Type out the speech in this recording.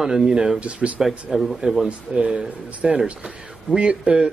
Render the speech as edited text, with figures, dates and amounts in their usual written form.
And just respect everyone's standards. We